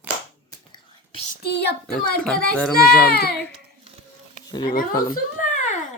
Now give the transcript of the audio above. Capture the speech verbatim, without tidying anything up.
Pişti yaptım Evet, arkadaşlar. Kartlarımızı aldık. Şöyle Adam bakalım. olsunlar.